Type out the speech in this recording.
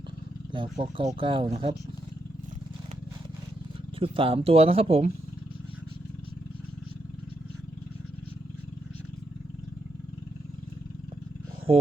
แล้วก็ 99 นะครับ ชุด 3 ตัวนะครับผม